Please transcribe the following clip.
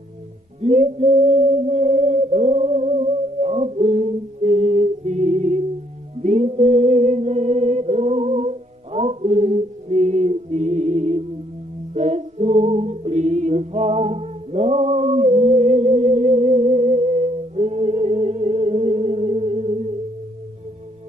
Din Tine dă-mi avânt sfințit, din Tine dă-mi avânt sfințit, să sunt prin har înainte.